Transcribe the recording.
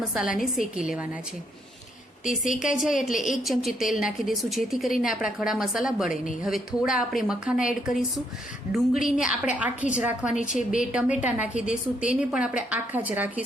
મસાલાને શેકી લેવાના છે. તે શેકાઈ જાય એટલે 1 ચમચી તેલ નાખી દઈશું, જેથી કરીને આપણા ખડા મસાલા બળે નહીં. હવે થોડા આપણે મખાના એડ કરીશું. ડુંગળીને આપણે આખી જ રાખવાની છે. 2 ટમેટાં નાખી દઈશું, તેને પણ આપણે આખા જ રાખીશું.